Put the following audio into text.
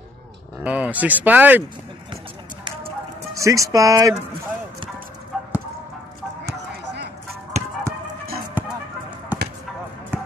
Oh, 6-5. 6-5.